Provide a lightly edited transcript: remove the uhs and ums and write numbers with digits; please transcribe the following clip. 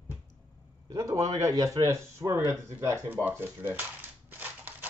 Is that the one we got yesterday? I swear we got this exact same box yesterday.